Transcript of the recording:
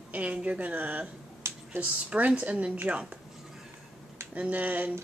And you're gonna just sprint and then jump. And then